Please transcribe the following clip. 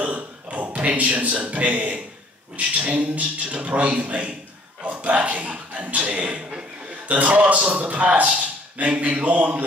About pensions and pay, which tend to deprive me of baccy and tay. The thoughts of the past make me lonely.